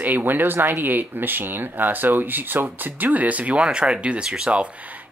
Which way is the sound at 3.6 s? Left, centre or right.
Centre.